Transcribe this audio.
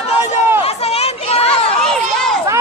¡Más adentro!